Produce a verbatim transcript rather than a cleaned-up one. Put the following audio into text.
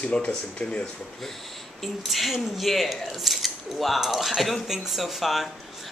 See Lotus in ten years from today? In ten years? Wow, I don't think so far.